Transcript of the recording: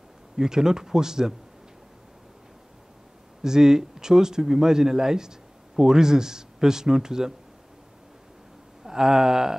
You cannot force them. They chose to be marginalized for reasons best known to them.